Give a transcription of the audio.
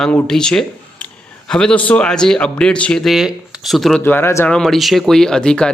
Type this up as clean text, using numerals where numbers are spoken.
માંગ ઉઠી છે. હવે દોસ્તો, આ જે અપડેટ છે તે સૂત્રો દ્વારા જાણવા મળી છે. કોઈ અધિકારી.